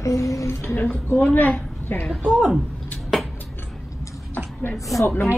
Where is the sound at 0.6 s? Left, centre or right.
Left.